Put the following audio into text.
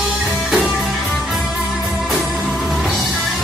(no speech)